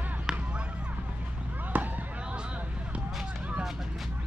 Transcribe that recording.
Dapat.